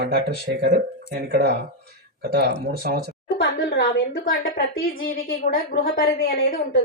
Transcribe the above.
Doctor Shekhar. నేను ఇక్కడ గత 3 సంవత్సరాలు పందులు రావు. ఎందుకంటే ప్రతి జీవికి కూడా గృహ పరిధి అనేది ఉంటుంది.